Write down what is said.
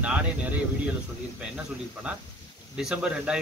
நானே நிறைய வீடியோவில் சொல்லியிருப்பேன். என்ன சொல்லியிருப்பேன்னா, டிசம்பர்.